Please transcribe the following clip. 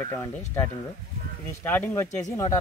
పెట్టామండి స్టార్టింగ్. ఇది స్టార్టింగ్ వచ్చేసి 100.